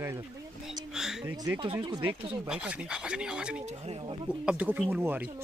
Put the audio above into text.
इधर देख, देख तो सही उसको, देख तो सही भाई का देख। आवाज नहीं, आवाज नहीं। अब देखो फिर वो आ रही।